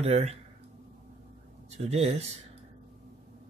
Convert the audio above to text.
To this.